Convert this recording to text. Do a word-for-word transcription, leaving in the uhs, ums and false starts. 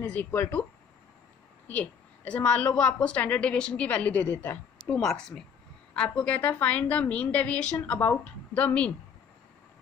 Is equal to ये। जैसे मान लो वो आपको स्टैंडर्ड डेविएशन की वैल्यू दे देता है टू मार्क्स में, आपको कहता है find the mean deviation about the mean।